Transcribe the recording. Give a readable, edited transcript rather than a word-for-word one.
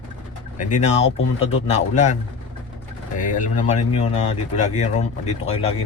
Hindi na ako pumunta doon, naulan. Eh, alam naman ninyo na dito lagi, dito kayo lagi.